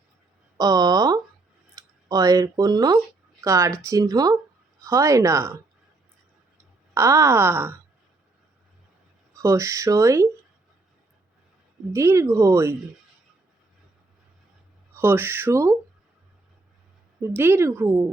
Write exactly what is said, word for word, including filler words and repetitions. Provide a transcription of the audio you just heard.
অ, অয়ের কোনো কার চিহ্ন হয় না। আ, হ্রস্বই, দীর্ঘই, হ্রস্যু, দীর্ঘ।